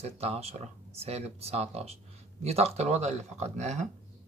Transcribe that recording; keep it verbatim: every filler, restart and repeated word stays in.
ستة عشرة سالب تسعتاشر. دي طاقة الوضع اللي فقدناها.